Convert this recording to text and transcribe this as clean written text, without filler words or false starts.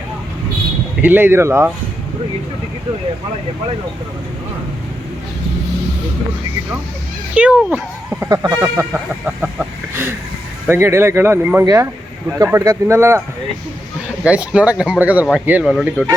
ಇಲ್ಲೇ ಇದ್ದೀರಲ್ಲ. ಎಷ್ಟು ಟಿಕೆಟು? ಹೆಬ್ಬಾಳ ಹೋಗ್ತಾರಲ್ಲ ನೀನು? ಎಷ್ಟು ಟಿಕೆಟು? ನಂಗೆ ಡೈಲಾಗ್ ಹೇಳೋ, ನಿಮ್ಮಂಗೆ ಗುಟ್ಕ ಪಟ್ಕ ತಿನ್ನಲ್ಲ ಗೈಸ್. ನೋಡಕ್ ನಮ್ಮ ಹುಡುಗ ಸ್ವಲ್ಪ ಹಂಗೆ ಇಲ್ವಾ ನೋಡಿ ದೊಡ್ಡ.